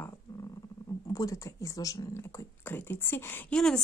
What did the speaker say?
budete izloženi nekoj kritici ili da